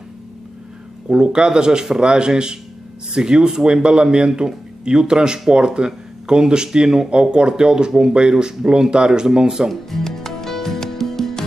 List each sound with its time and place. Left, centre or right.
1.0 s speech: right
9.7 s music: centre